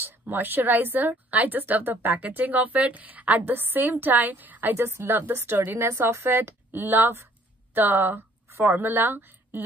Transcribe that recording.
Moisturizer. I just love the packaging of it. At the same time, I just love the sturdiness of it. Love the formula.